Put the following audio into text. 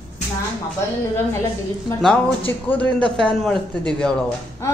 ನಾನು ಮೊಬೈಲಲ್ಲಿ ಇರೋನ್ನೆಲ್ಲ ಡಿಲೀಟ್ ಮಾಡಿ. ನಾವು ಚಿಕ್ಕದ್ರಿಂದ ಫ್ಯಾನ್ ಮಾಡಿಸ್ತಿದ್ದೀವಿ ಅವಳವ.